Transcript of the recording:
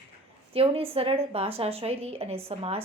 તેઓની સરળ ભાષા શૈલી અને સમાજ.